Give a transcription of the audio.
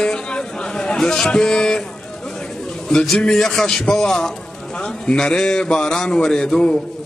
د شپې د ژمي یخه شپه وه، نری باران ورېدو.